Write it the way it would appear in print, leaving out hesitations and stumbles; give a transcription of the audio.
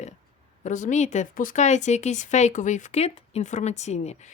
Розумієте, впускається якийсь фейковий вкид інформаційний.